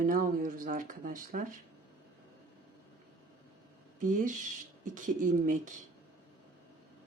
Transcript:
Öne alıyoruz arkadaşlar. 1 2 ilmek.